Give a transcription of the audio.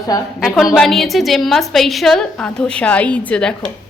এখন বানিয়েছে জেম্মা স্পেশাল আধোসা। এই যে দেখো।